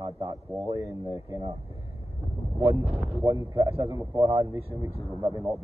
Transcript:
Had that quality, and the kind of one criticism we've probably had in recent weeks is we've maybe not